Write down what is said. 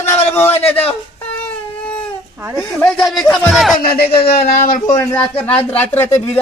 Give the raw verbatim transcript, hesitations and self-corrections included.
আমার বউ এনে দাও। আরে এই যে আমি খাবো না, না দেখো না, আমার বউ এনে আজকে রাত রাত রাতে।